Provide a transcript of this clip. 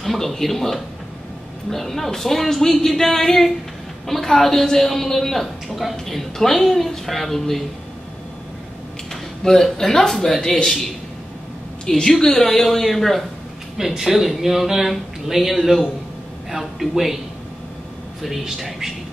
I'm gonna go hit him up. Let him know. Soon as we get down here, I'm gonna call Denzel. I'm gonna let him know. Okay. And the plan is probably. But enough about that shit. Is you good on your end, bro? Man, chilling, you know what I'm saying? Laying low, out the way for this type shit.